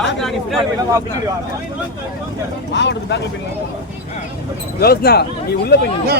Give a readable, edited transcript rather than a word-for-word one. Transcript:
ஜோஸ்னா, நீ உள்ள போய் நில்லு.